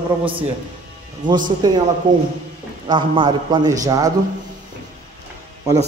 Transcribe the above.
Para você. Você tem ela com armário planejado. Olha.